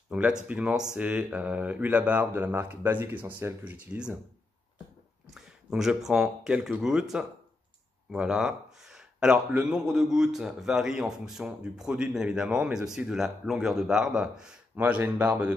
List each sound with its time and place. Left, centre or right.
0.1 s a man's voice: centre; by 3.4 s right
3.6 s speech: centre
5.3 s a man's voice: centre
8.1 s a sound: centre
9.6 s a man's voice: centre
14.8 s speech: right